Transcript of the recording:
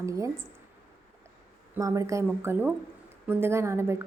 Onions, మామిడికాయ ముక్కలు ముందుగా నానబెట్టుకు.